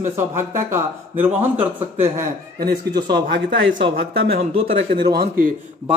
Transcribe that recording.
में सहभागिता का निर्वहन कर सकते हैं। यानी इसकी जो सहभागिता है, इस सहभागिता में हम दो तरह के निर्वहन की।